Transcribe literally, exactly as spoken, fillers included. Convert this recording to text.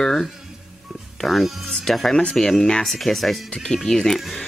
Darn stuff. I must be a masochist to keep using it.